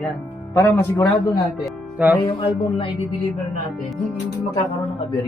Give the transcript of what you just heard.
Yan. Para masigurado natin na yung album na i-deliver natin, hindi magkakaroon ng aberya.